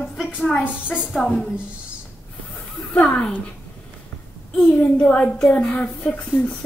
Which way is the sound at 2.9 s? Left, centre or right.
Centre.